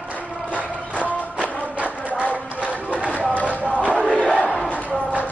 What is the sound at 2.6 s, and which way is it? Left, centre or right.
Run, right.